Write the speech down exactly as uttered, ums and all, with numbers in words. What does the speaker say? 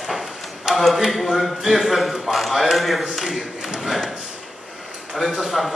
And there are people who are dear friends of mine I only ever see at these events. And it's just fantastic.